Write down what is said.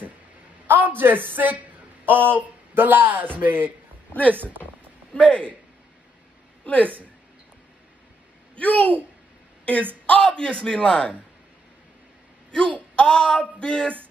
I'm just sick of the lies, Meg. Listen, Meg, listen. You is obviously lying. You obviously